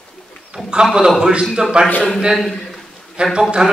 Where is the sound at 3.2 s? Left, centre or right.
Right.